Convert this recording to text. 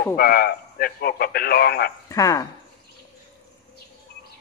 ก็เลขธูปก็เป็นรองอ่ะ ค่ะ